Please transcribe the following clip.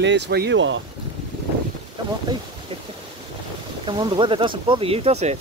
Liz, where you are. Come on, hey. Come on, the weather doesn't bother you, does it?